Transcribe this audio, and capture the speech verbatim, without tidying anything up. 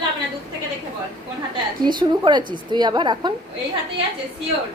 হবে না, দূর থেকে দেখে বল কোন হাতে আছে। কি শুরু করেছিস তুই আবার এখন? এই হাতেই আছে, শিওর।